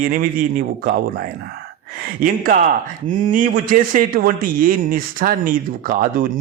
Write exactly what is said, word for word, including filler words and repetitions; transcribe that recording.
ఎనిమిది నీవు కావు నాయన. ఇంకా నీవు చేసేటువంటి ఏ నిష్ఠ నీదు కాదు.